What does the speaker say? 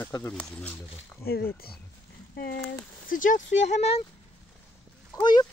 Ne kadar uzun öyle bak. Evet. Sıcak suya hemen koyup.